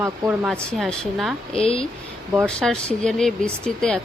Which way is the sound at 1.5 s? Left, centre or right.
Left.